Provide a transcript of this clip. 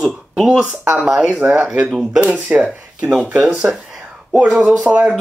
Plus a mais, né? Redundância que não cansa. Hoje nós vamos falar do